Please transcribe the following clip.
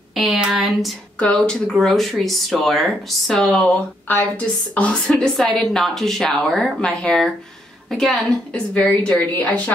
and go to the grocery store. So I've just also decided not to shower. My hair, again, is very dirty. I